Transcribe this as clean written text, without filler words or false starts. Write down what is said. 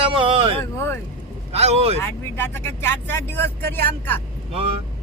मग होय. होय. काय होय? ॲडमिट आता काय 4-4 दिवस करी आमका. मग.